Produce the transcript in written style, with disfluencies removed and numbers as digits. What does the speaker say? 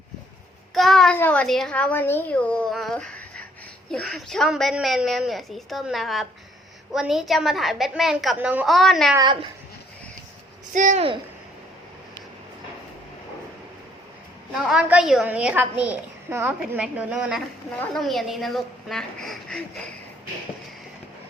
ก็สวัสดีครับ วันนี้อยู่ กับช่องแบทแมนแมวเหมียวสีส้มนะครับ วันนี้จะมาถ่ายแบทแมนกับน้องอ้อนนะครับ ซึ่ง น้องอ้อนก็อยู่ตรงนี้ครับนี่ น้องอ้อนเป็นแมคโดนัลล์นะ น้องอ้อนต้องมีอันนี้นะลูกนะ